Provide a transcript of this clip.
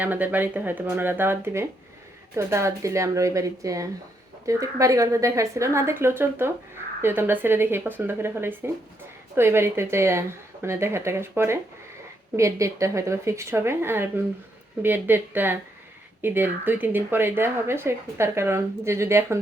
আমাদের বাড়িতে হয়তো ওনারা দাওয়াত দিবে। তো দাওয়াত দিলে আমরা ওই বাড়িতে, যেহেতু বাড়িঘর দেখার ছিল, না দেখলেও চলতো, যেহেতু আমরা ছেলে দেখে পছন্দ করে ফেলাইছি, তো ওই বাড়িতে যাই মানে দেখা টেখা পরে বিয়ের ডেটটা হয়তো ফিক্সড হবে। আর বিয়ের ডেটটা ঈদের 2-3 দিন পরেই দেওয়া হবে। সে তার কারণ যে যদি এখন।